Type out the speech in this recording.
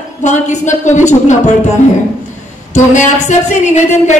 वहाँ किस्मत को भी झुकना पड़ता है। तो मैं आप सबसे निवेदन कर।